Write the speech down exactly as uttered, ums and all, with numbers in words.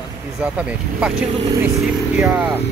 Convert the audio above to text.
Exatamente. Partindo do princípio que a